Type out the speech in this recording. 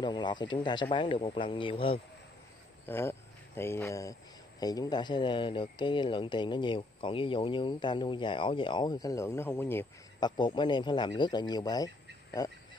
Đồng loạt thì chúng ta sẽ bán được một lần nhiều hơn. Đó. Thì chúng ta sẽ được cái lượng tiền nó nhiều. Còn ví dụ như chúng ta nuôi vài ổ thì cái lượng nó không có nhiều, bắt buộc mấy anh em phải làm rất là nhiều bể. Đó.